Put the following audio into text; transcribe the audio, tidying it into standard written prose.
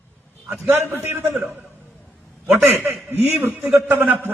അധികാരം കിട്ടിയിരുന്നല്ലോ. പോട്ടെ, ഈ വൃത്തികെട്ടവനെ.